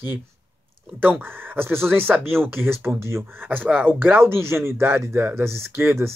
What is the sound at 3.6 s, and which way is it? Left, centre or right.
Speech, centre.